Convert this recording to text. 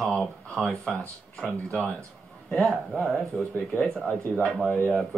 Carb, high fat, trendy diet. Yeah, right, that feels pretty good. I do like my.